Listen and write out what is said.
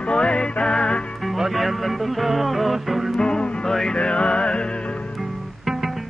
Poeta, soñando en tus ojos un mundo ideal.